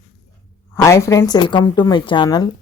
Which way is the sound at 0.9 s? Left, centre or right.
Left.